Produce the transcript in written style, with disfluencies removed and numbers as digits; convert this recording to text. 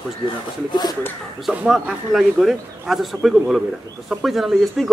खोजिदिएन, कसैले के पनि खोजेन, सब म आफ्नो लागि गरेँ। आज सबैको भलो भइरहेको छ। सबैजनाले यस्तै।